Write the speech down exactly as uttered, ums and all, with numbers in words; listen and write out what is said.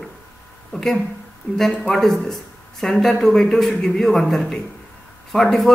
Okay, then what is this? Center two by two should give you one thirty. forty-four.